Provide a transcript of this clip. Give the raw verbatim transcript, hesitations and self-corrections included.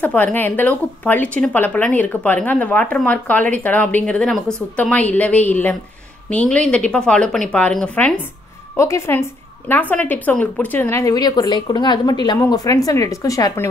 பாருங்கள், எந்த அளவுக்கு பளிச்சுன்னு பளபளன்னு இருக்குது பாருங்கள். அந்த வாட்டர் மார்க் காலடி தடம் அப்படிங்கிறது நமக்கு சுத்தமாக இல்லவே இல்லை. நீங்களும் இந்த டிப்பை ஃபாலோ பண்ணி பாருங்கள் friends. Okay friends, நான் சொன்ன டிப்ஸ் உங்களுக்கு பிடிச்சிருந்ததுன்னா இந்த வீடியோக்கு ஒரு லைக் கொடுங்க. அது மட்டும் இல்லாமல் உங்கள் ஃப்ரெண்ட்ஸ் அண்ட் ரிலேட்டிவ்ஸ்க்கும் ஷேர் பண்ணி.